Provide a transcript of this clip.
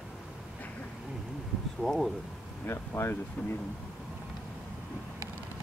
Swallowed it. I got pliers if you need them.